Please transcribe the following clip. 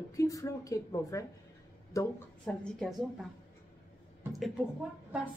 Aucune fleur qui est mauvaise, donc ça veut dire qu'elles n'ont pas. Et pourquoi? Parce